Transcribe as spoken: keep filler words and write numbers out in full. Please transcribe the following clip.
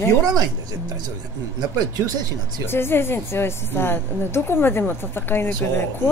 日和らないんだよ絶対それで、うん、やっぱり忠誠心が強い。忠誠心強いしさ、うん、どこまでも戦い抜くね。